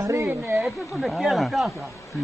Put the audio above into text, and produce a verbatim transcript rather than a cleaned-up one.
Sí, esto es donde queda la casa.